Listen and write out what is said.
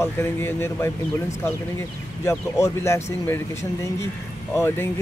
करेंगे, near by ambulance call करेंगे, जो आपको और भी life saving medication देंगी और देंगे।